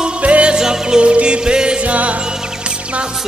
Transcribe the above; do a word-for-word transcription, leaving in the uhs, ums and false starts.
Beija-flor que beija na